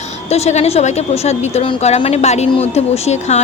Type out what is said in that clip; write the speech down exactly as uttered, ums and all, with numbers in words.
তো সেখানে সবাইকে প্রসাদ বিতরণ করা, মানে বাড়ির মধ্যে বসিয়ে খাওয়া।